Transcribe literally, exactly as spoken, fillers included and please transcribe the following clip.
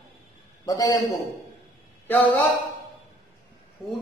बताइए हमको क्या होगा? फुट।